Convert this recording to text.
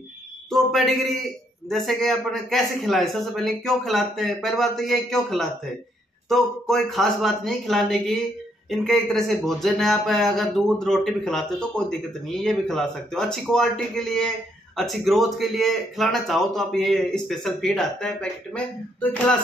तो पेडिग्री जैसे कि अपन कैसे खिलाएं, सबसे पहले क्यों खिलाते हैं, पहली बात तो ये क्यों खिलाते हैं, तो कोई खास बात नहीं खिलाने की, इनके एक तरह से भोजन है। आप अगर दूध रोटी भी खिलाते हो तो कोई दिक्कत नहीं है, ये भी खिला सकते हो। अच्छी क्वालिटी के लिए, अच्छी ग्रोथ के लिए खिलाना चाहो तो आप ये स्पेशल फीड आता है पैकेट में, तो खिला।